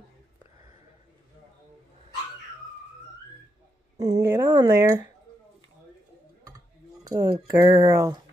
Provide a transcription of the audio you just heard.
Get on there. Good girl.